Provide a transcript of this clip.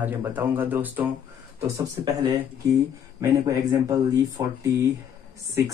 आज मैं बताऊंगा दोस्तों। तो सबसे पहले कि मैंने कोई एग्जांपल ली 46।